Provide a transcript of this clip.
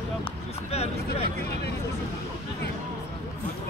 Respect, respect.